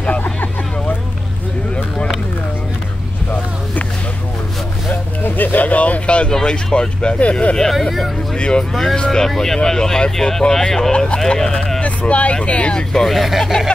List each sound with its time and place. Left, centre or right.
0.2 s vehicle: left
5.2 s vehicle: left
6.3 s speech: centre
11.8 s vehicle: left
12.4 s speech: left
12.9 s speech: centre